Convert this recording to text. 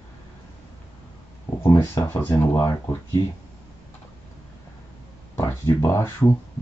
Vou começar fazendo o arco aqui, parte de baixo.